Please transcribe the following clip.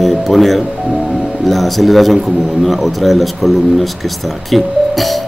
poner la aceleración como otra de las columnas que está aquí.